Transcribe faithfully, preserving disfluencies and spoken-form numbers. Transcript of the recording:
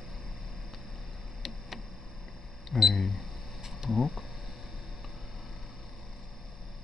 A hook.